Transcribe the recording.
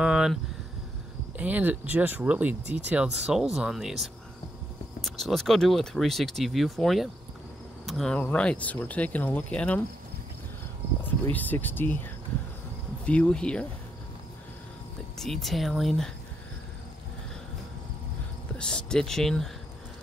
On, and just really detailed soles on these. So let's go do a 360 view for you. All right, so we're taking a look at them. A 360 view here. The detailing, the stitching.